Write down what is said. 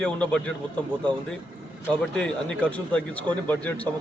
ఉన్న బడ్జెట్ మొత్తం పోతా ఉంది. కాబట్టి అన్ని ఖర్చులు తగ్గించుకొని బడ్జెట్.